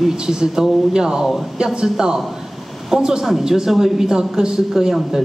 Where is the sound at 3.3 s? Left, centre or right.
Centre.